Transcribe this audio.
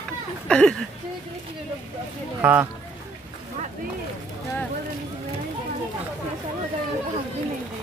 हाँ।